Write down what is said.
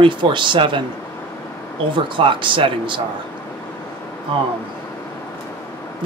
24/7 overclock settings are.